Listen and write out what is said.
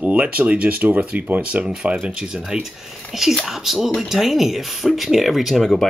Literally just over 3.75 inches in height. And she's absolutely tiny. It freaks me out every time I go by.